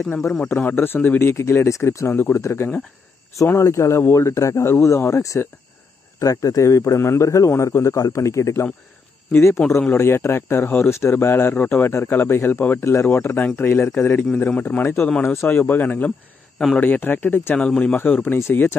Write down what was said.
Number மற்றும் address வந்து வீடியோக்கு கீழே டிஸ்கிரிப்ஷனில் வந்து கொடுத்துருக்கேங்க. சோனாலிக்கால old track 60 RX tractor தேவைப்படும் நண்பர்கள் ஓனருக்கு வந்து கால் பண்ணி கேட்டுக்கலாம். இதே போன்றவங்களுடைய tractor, harvester, baler, rotavator, கலப்பைகள், power tiller, water tank, trailer, கதிரடி மிந்திரம் மற்றும் அனைத்து விதமான விவசாய உபகரணங்களும் நம்மளுடைய Tractor Tech channel மூலியமாக விற்பனை செய்ய.